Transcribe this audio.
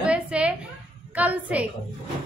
से कल से।